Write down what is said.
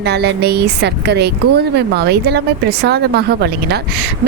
நெய், சர்க்கரை, கோதுமை மாவை இதெல்லாமே பிரசாதமாக வழங்கினால்.